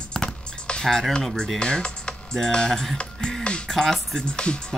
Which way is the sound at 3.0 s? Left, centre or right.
Left.